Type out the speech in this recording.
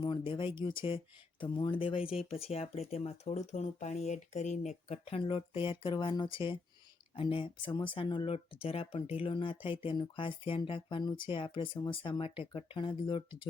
મોણ દેવાઈ ગયું છે. તો મોણ દેવાઈ જાય પછી આપણે તેમાં થોડું થોડું પાણી એડ કરીને કઠણ લોટ તૈયાર કરવાનો છે અને સમોસાનો લોટ જરા પણ ઢીલો ના થાય તેનું ખાસ ધ્યાન રાખવાનું છે. આપણે સમોસા માટે કઠણ જ લોટ.